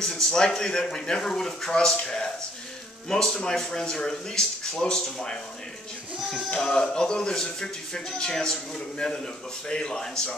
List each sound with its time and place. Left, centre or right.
0.0 s speech: centre
6.5 s speech: centre